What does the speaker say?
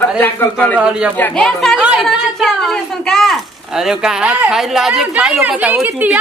अरे सुतल रहल या। ढेर साली से खिया देली सन का? अरे कहाँ खाई लाजे खाई लो पता वो चूटी।